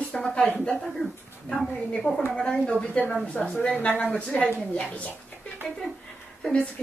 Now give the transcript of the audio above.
人も大変だったけど、田んぼに猫このぐらい伸びてるのにさ、それ長靴履いてやびやびやびって。